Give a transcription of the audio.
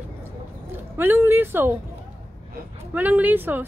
Walang liso. Walang liso.